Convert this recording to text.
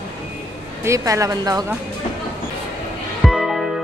ये पहला बंदा होगा।